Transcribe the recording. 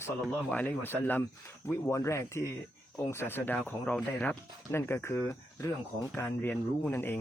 ศ็อลลัลลอฮุอะลัยฮิวะซัลลัมวิวรณ์แรกที่องค์ศาสดาของเราได้รับ นั่นก็คือเรื่องของการเรียนรู้นั่นเอง